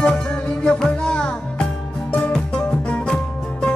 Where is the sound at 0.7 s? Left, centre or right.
Centre.